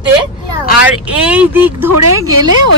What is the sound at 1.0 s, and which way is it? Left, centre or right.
Speech, centre.